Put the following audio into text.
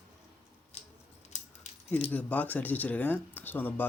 இதுக்கு பாக்ஸ் அடித்து வச்சுருக்கேன். ஸோ அந்த பாக்ஸ்.